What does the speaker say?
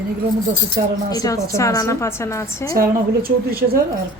এগুলোর মধ্যে আছে 4 আনা আছে, 5 আনা এটা হচ্ছে 4 আনা 5 আনা আছে। 4 আনা হলো 34,000 আর।